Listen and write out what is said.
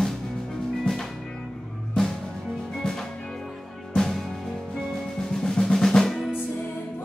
(no speech)